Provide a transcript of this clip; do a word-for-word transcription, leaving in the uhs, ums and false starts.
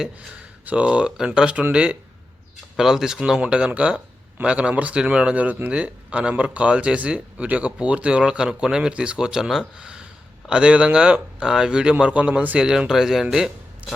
So interest ఉండి పిల్లలు తీసుకుందాం అనుకుంటే కనుక మా యొక్క నెంబర్ స్క్రీన్ మీద ఇవ్వడం జరుగుతుంది. ఆ నెంబర్ కాల్ చేసి వీటి యొక్క పూర్తి వివరాలు కనుక్కొని మీరు తీసుకోవచ్చు అన్న. అదేవిధంగా ఆ వీడియో మరికొంతమంది షేర్ చేయడానికి ట్రై చేయండి.